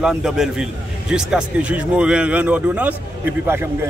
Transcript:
La anndan Belleville, jiskaske jij Morin rann òdonans, epi pa janm gen.